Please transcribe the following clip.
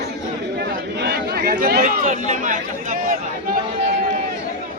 त्याचे बैल चढले माझ्या.